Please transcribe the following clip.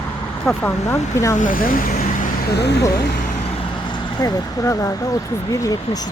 Kafamdan planladığım durum bu. Evet, buralarda 31.73.